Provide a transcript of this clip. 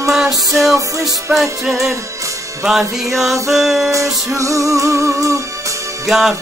Myself respected by the others who got.